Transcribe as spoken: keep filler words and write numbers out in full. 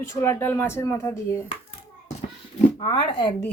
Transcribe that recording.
ছোলার ডাল মাছের মাথা দিয়ে। আর একদিন।